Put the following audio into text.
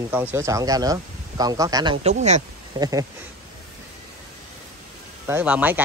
Còn sửa soạn ra nữa, còn có khả năng trúng ha. Tới ba mấy cây.